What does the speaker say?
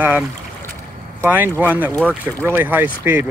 Find one that works at really high speed.